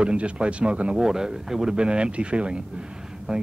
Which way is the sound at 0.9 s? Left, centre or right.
Centre.